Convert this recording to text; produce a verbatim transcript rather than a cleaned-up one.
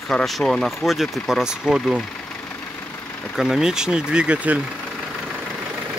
Хорошо она ходит и по расходу экономичней двигатель.